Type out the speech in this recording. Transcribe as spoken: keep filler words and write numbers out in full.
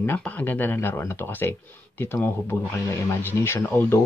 Napakaganda ng laruan na to kasi dito mahuhubog ang kanilang imagination. Although,